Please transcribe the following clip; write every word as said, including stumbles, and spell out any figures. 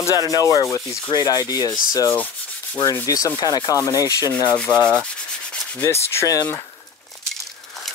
Comes out of nowhere with these great ideas. So we're gonna do some kind of combination of uh, this trim.